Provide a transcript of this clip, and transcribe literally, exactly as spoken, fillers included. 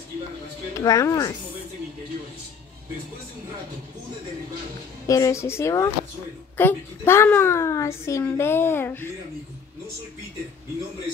Vamos. Tiro decisivo. Ok, vamos, sin ver.